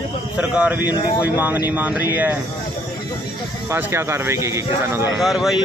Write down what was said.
सरकार भी उनकी कोई मांग नहीं मान रही है। पास क्या कार्रवाई की गई किसानों द्वारा? कार्रवाई।